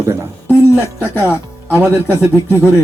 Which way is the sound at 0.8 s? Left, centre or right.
Left.